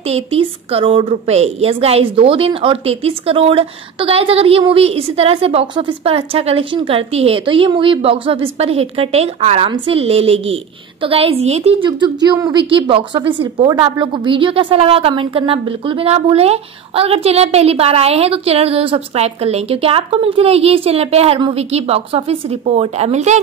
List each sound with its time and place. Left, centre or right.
0.0 s a woman's voice: right